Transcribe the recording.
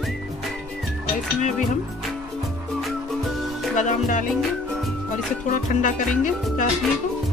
और इसमें अभी हम बादाम डालेंगे और इसे थोड़ा ठंडा करेंगे चाशनी को।